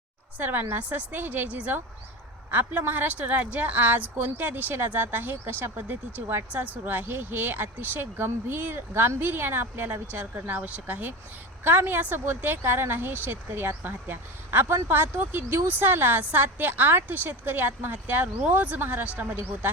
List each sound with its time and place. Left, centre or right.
0.3 s a woman's voice: right